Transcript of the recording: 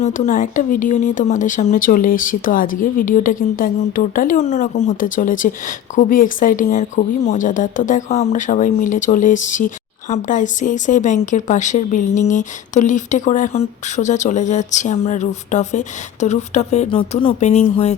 নতুন আরেকটা ভিডিও নিয়ে তোমাদের সামনে চলে এসেছি। তো আজকের ভিডিওটা কিন্তু একদম টোটালি অন্যরকম হতে চলেছে, খুবই এক্সাইটিং আর খুবই মজাদার। তো দেখো আমরা সবাই মিলে চলে এসেছি হাবড়া আইসিআইসিআই ব্যাংকের পাশের বিল্ডিংয়ে। তো লিফটে করে এখন সোজা চলে যাচ্ছি আমরা রুফটপে। তো রুফটপে নতুন ওপেনিং হয়েছে।